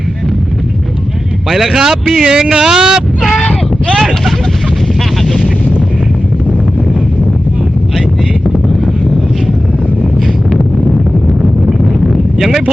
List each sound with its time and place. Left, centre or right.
1.5 s speech: centre
2.2 s speech: right
3.9 s speech: centre
11.7 s a sound: centre